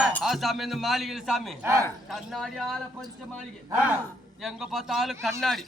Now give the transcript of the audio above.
ஆ சாமி, இந்த மாளிகையில் சாமி கண்ணாடியால பதிச்ச மாளிகை, எங்க பார்த்தாலும் கண்ணாடி.